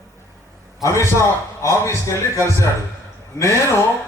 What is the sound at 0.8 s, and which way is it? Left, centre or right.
Music, left.